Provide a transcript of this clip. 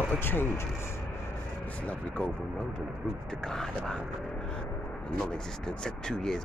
Lot of changes. This lovely Golborne Road and the route to Gardebank. Non-existent, set 2 years.